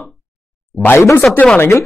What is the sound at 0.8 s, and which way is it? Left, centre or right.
Speech, left.